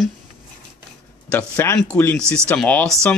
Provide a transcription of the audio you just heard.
The fan cooling system, awesome.